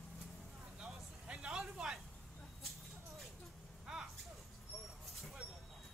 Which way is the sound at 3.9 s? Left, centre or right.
Centre.